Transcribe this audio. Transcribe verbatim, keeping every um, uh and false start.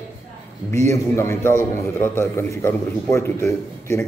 Bien fundamentado cuando se trata de planificar un presupuesto. Usted tiene